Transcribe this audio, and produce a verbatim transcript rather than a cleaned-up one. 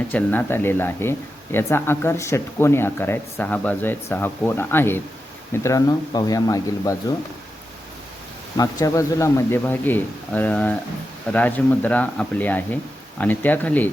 चलनात आलेला आहे. याचा आकार षटकोनी आकार आहे. सहा बाजू आहेत, सहा कोन आहेत. मित्रांनो, पाहूया मागील बाजू. मागच्या बाजूला मध्यभागी राजमुद्रा आपली आहे आणि त्याखाली.